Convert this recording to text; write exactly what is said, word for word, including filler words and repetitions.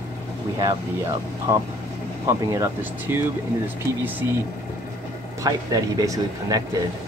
We have the uh, pump pumping it up this tube into this P V C pipe that he basically connected.